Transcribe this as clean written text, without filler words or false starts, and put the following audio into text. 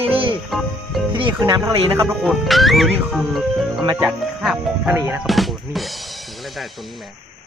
นี่ ที่นี่คือน้ำทะเลนะครับทุกคนคือนี่คือเอามาจากคาบของทะเลนะครับทุกคนนี่ ผมก็เลยได้ตรงนี้มา